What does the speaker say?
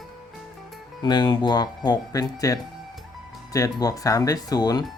1บวก6เป็น 7 7บวก3ได้0